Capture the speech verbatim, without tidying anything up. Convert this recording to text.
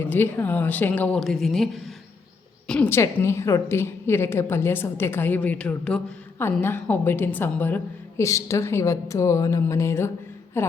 ಇದ್ವಿ. ಶೇಂಗಾ ಹುರಿದಿದ್ದೀನಿ, ಚಟ್ನಿ, ರೊಟ್ಟಿ, ಹೀರೆಕಾಯಿ ಪಲ್ಯ, ಸೌತೆಕಾಯಿ, ಬೀಟ್ರೂಟು, ಅನ್ನ, ಒಬ್ಬಟ್ಟಿನ ಸಾಂಬಾರು. ಇಷ್ಟು ಇವತ್ತು ನಮ್ಮ ಮನೆಯದು.